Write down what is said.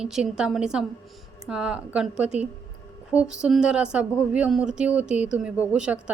चिंतामणीचा गणपती खूप सुंदर असा भव्य मूर्ती होती, तुम्ही बघू शकता.